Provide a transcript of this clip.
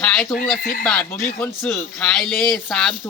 ขายถุงละ 10 บาท บ่มีคนซื้อ ขายเลสามถุ